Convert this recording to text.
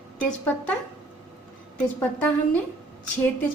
तेजपत्ता हमने 6 तेज।